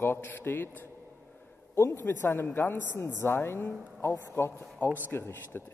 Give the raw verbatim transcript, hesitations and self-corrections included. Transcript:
Gott steht und mit seinem ganzen Sein auf Gott ausgerichtet.